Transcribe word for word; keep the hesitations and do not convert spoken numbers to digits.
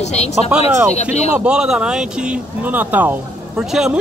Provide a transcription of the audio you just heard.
Gente, Papai Noel, queria uma bola da Nike no Natal. Porque é muito